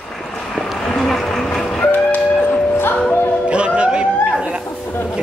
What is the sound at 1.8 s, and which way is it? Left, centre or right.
Music, left.